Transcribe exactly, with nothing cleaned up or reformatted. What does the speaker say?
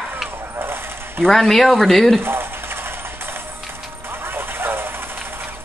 You ran me over, dude.